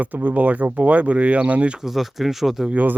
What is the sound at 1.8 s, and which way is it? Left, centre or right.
Speech, centre.